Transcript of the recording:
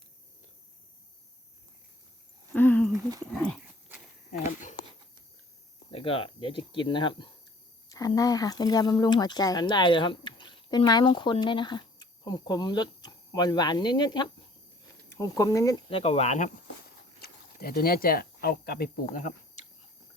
อืม นะครับ แล้วก็เดี๋ยวจะกินนะครับ ทานได้ค่ะ เป็นยาบำรุงหัวใจ ทานได้เลยครับ เป็นไม้มงคลด้วยนะคะ ขมๆรสหวานๆนิดๆครับขมๆนิดๆแล้วก็หวานครับ แต่ตัวเนี้ยจะเอากลับไปปลูกนะครับ